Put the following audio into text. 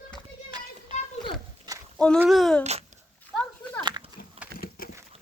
Onunu. Bak şurada.